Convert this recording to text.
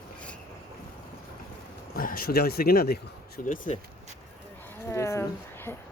সোজা হয়েছে কিনা দেখো, সোজা হয়েছে? সোজা হয়েছে না?